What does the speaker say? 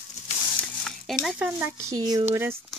And I found that cute.